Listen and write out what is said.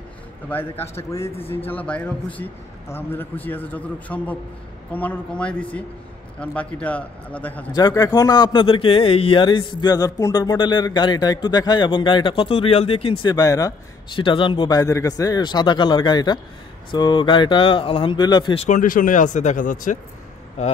তো বাইরে কাজটা করে দিতেছি, ইনশাল্লাহ বাইরেও খুশি, আলহামদুলিল্লাহ খুশি আছে। যতটুকু সম্ভব কমানোর কমাই দিছি, কারণ বাকিটা আলাদা দেখা যায়। যাই হোক, এখন আপনাদেরকে এই ইয়ারিস 2015 মডেলের গাড়িটা একটু দেখাই এবং গাড়িটা কত রিয়াল দিয়ে কিনছে ভাইয়েরা সেটা জানবো ভাইদের কাছে। সাদা কালার গাড়িটা, সো গাড়িটা আলহামদুলিল্লাহ ফ্রেশ কন্ডিশনে আছে দেখা যাচ্ছে।